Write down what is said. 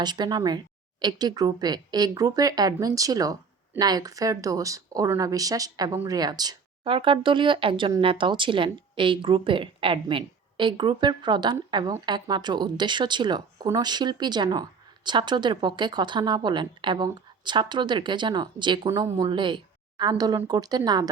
আসবে নামের একটি গ্রুপে। এই গ্রুপের অ্যাডমিন ছিল নায়ক ফেরদৌস, অরুণা বিশ্বাস এবং রিয়াজ। সরকার দলীয় একজন নেতাও ছিলেন এই গ্রুপের অ্যাডমিন। এই গ্রুপের প্রধান এবং একমাত্র উদ্দেশ্য ছিল কোনো শিল্পী যেন ছাত্রদের পক্ষে কথা না বলেন এবং ছাত্রদেরকে যেন যে কোনো মূল্যে আন্দোলন করতে না।